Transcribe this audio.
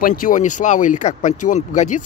Пантеоне славы или как, пантеон годится?